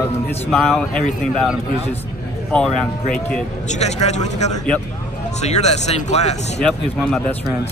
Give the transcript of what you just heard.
His smile, everything about him. He was just all around great kid. Did you guys graduate together? Yep. So you're that same class. Yep, he was one of my best friends.